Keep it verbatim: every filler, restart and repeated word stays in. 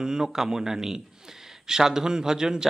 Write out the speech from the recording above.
অন্য কামনা নেই। সাধন ভজন।